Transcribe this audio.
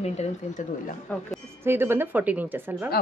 Maintenance ಎಂಥದ್ದು ಇಲ್ಲ. Okay, so ಇದು ಬಂದು 14 ಇಂಚಸ್ ಅಲ್ವಾ?